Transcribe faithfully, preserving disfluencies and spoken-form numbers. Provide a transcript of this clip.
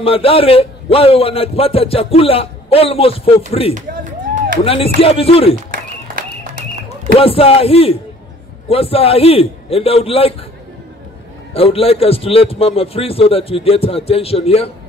Mathare wawe wanapata chakula almost for free. Unanisikia vizuri? Kwa saa hii, kwa saa hii, and I would like I would like us to let Mama free so that we get her attention here.